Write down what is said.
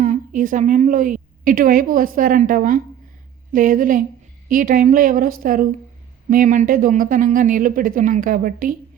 ఈ సమయంలో ఇటువైపు వస్తారంటావా? లేదులే, ఈ టైంలో ఎవరొస్తారు? మేమంటే దొంగతనంగా నీళ్లు పెడుతున్నాం కాబట్టి.